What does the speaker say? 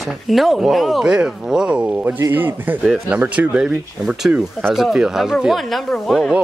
No, no. Whoa, Biff, whoa. What'd you eat? Biff, number 2, baby. Number 2. How's it feel? How's it feel? Number one, number one. Whoa,